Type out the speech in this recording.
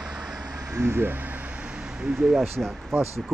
Idzie. Idzie jaśniak. Patrzcie,